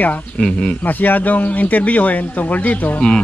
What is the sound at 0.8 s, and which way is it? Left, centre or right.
Speech, left.